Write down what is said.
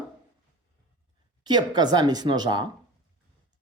Кепка замість ножа.